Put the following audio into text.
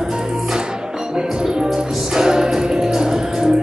Skyline.